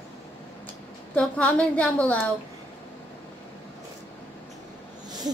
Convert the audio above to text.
So comment down below.